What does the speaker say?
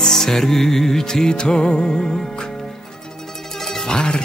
Egyszerű titok vár.